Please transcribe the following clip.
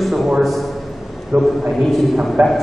The horse, look, I need you to come back.